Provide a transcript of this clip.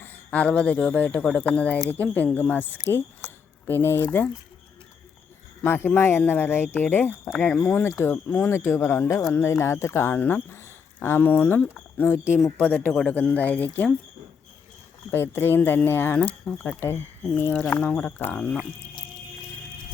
60 രൂപയിട്ട് കൊടുക്കുന്നതായിരിക്കും പിങ്ക് മസ്കി. പിന്നെ ഇത് മഹിമ എന്ന വെറൈറ്റിയുടെ മൂന്ന് ട്യൂബറുണ്ട്. ഒന്നിനകത്ത് കാണണം. ആ മൂന്നും 130 ഇട്ട് കൊടുക്കുന്നതായിരിക്കും. അപ്പോൾ ഇത്രയും തന്നെയാണ്. നോക്കട്ടെ, ഇനി ഒരെണ്ണം കൂടെ കാണണം.